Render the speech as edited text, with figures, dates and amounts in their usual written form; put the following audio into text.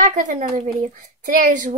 Back with another video. Today is